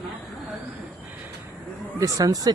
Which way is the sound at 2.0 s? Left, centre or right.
Right.